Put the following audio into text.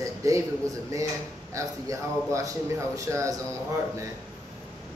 That David was a man after Yahweh Hashem Yahawashi's own heart, man.